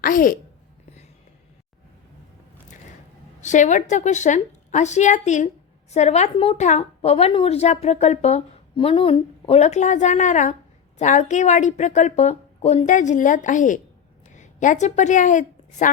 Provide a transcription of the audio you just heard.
आहे. शेवटचा क्वेश्चन, आशियातील सर्वात मोठा पवन ऊर्जा प्रकल्प म्हणून ओळखला जाणारा चाळकेवाडी प्रकल्प कोणत्या जिल्ह्यात आहे? याचे पर्याय आहेत.